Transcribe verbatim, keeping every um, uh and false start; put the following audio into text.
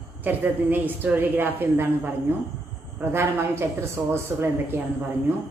ചരിത്രത്തിന്റെ ഹിസ്റ്റോറിയോഗ്രാഫി എന്താണെന്ന് പറഞ്ഞു. പ്രധാനമായും ചരിത്ര സ്രോതസ്സുകൾ എന്തൊക്കെയാണെന്ന് പറഞ്ഞു.